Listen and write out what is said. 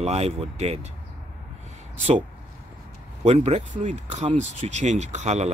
Alive or dead. So when brake fluid comes to change color.